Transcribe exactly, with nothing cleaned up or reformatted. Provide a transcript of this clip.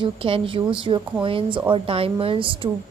You can use your coins or diamonds to